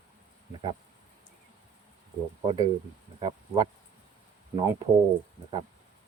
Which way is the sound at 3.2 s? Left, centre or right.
Centre.